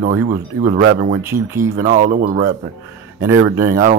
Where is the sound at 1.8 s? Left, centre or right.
Right.